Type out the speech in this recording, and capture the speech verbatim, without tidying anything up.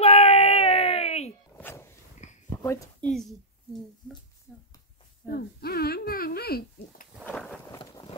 What is it? Mm. Mm.